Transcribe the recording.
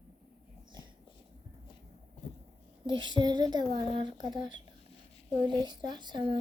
Dişleri de var arkadaşlar. Böyle istersem.